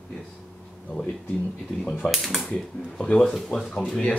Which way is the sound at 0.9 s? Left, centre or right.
Left.